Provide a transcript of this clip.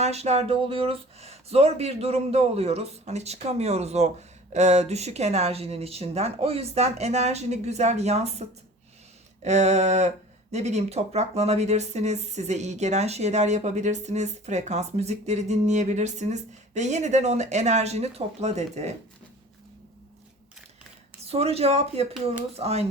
Enerjilerde oluyoruz. Zor bir durumda oluyoruz. Hani çıkamıyoruz o düşük enerjinin içinden. O yüzden enerjini güzel yansıt. Ne bileyim, topraklanabilirsiniz. Size iyi gelen şeyler yapabilirsiniz. Frekans müzikleri dinleyebilirsiniz. Ve yeniden onun enerjini topla dedi. Soru cevap yapıyoruz. Aynı.